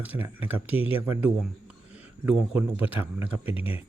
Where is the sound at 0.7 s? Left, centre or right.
Centre.